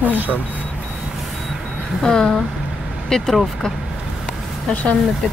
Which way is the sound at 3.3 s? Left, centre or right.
Centre.